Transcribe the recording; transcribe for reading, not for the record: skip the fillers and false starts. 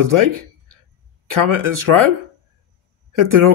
Like, comment, and subscribe. Hit the